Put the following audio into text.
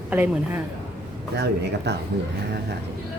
อะไร15,000 เหล้าอยู่ในกระเป๋า15,000ค่ะ